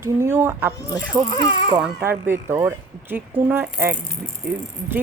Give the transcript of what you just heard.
Continue আপনার 24 ঘন্টার ভেতর যে কোনো এক যে।